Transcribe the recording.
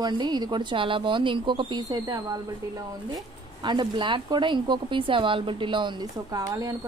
అండి, ఇది కూడా చాలా బాగుంది. ఇంకొక పీస్ అయితే అవైలబిలిటీలో ఉంది. అండ్ బ్లాక్ కూడా ఇంకొక పీస్ అవైలబిలిటీలో ఉంది. సో కావాలి అనుకున్న.